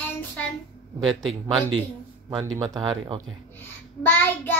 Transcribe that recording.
And sun Bathing, mandi. Bathing. Mandi matahari. Oke. Bye guys.